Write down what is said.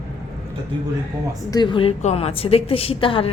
এটা 2 ভরি কম আছে। 2 ভরির কম আছে। দেখতে সীতাহারের।